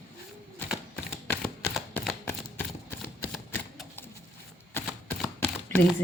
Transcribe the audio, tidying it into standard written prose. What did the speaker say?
Please.